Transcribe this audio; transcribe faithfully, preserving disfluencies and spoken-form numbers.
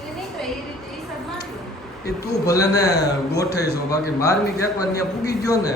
નીકળે એ રીતે હિસાબ મારી લો. એ તું ભલે ને ગોઠવીશો, બાકી માર્મિક એકવાર ત્યાં પૂગી ગયો ને.